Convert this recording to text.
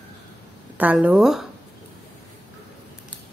Taluh.